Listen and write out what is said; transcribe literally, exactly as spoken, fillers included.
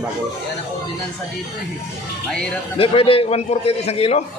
Yan ang ordinansa dito eh. Mahirap na. Hindi, pwede one forty-eight isang kilo?